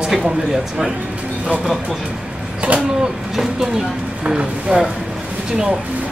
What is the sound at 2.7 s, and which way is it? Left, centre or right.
Speech, right.